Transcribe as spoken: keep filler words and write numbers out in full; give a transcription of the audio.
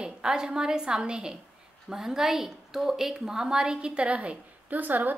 आज हमारे सामने है। महंगाई तो एक महामारी की तरह है जो सर्वत्र।